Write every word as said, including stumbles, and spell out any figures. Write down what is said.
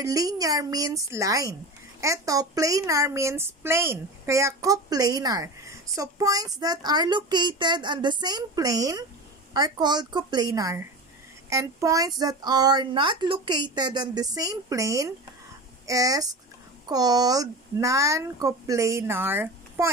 Linear means line. Ito, planar means plane. Kaya coplanar. So, points that are located on the same plane are called coplanar. And points that are not located on the same plane is called non-coplanar.